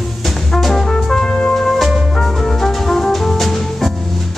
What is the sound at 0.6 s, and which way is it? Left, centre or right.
Music, centre.